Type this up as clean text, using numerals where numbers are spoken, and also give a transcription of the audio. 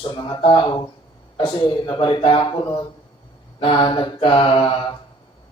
Sa mga tao kasi nabalitaan ko noon na nagka